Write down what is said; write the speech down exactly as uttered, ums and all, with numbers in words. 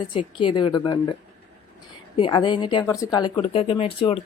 Check ചെയ്ത് വിടുന്നുണ്ട്. അത് കഴിഞ്ഞിട്ട് ഞാൻ കുറച്ച് കളിക്കുടുക്കൊക്കെ മേടിച്ച് കൊടുത്തു.